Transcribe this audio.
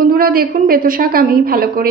বন্ধুরা দেখুন, বেতো শাক আমি ভালো করে